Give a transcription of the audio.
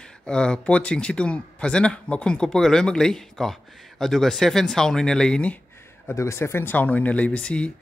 ꯄꯣꯠꯁꯤꯡꯁꯤ ꯑꯗꯨꯝ ꯐꯖꯅ ꯃꯈꯨꯝ ꯀꯨꯞꯄꯒ ꯂꯣꯏꯅꯃꯛ ꯂꯩ ꯀꯣ꯫ ꯑꯗꯨꯒ safe and sound ꯑꯣꯏꯅ ꯂꯩꯔꯤꯅꯤ꯫ ꯑꯗꯨꯒ safe and sound ꯑꯣꯏꯅ ꯂꯩꯕꯁꯤ꯫